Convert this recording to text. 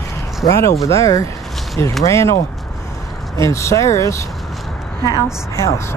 Right over there is Randall and Sarah's house.